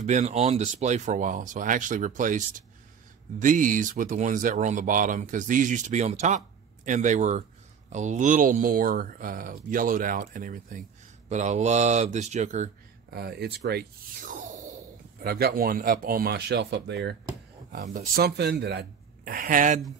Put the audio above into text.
Been on display for a while, so I actually replaced these with the ones that were on the bottom because these used to be on the top and they were a little more yellowed out and everything. But I love this Joker. It's great. But I've got one up on my shelf up there. But something that I had.